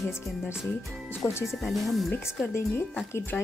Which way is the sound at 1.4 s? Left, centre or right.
Centre.